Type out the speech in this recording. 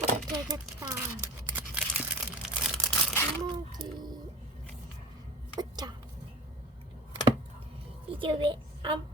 이렇게 됐다. 분무기. 으짜. 이게 왜 안